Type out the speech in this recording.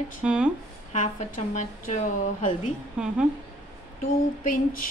Half a चम्मच हल्दी, 2 pinch.